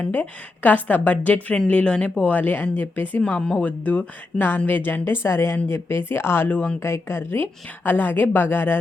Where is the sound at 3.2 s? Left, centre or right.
Left.